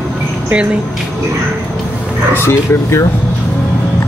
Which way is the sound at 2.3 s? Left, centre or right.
Left.